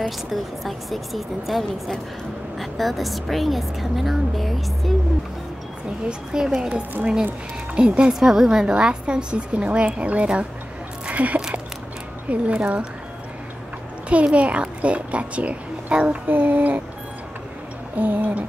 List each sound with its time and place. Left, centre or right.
0.3 s a woman's voice: centre
6.0 s a woman's voice: centre
8.1 s a woman's voice: centre; by 10.4 s right
11.1 s a sound: right
12.3 s a woman's voice: right
14.0 s a woman's voice: right
16.3 s speech: right
17.9 s speech: right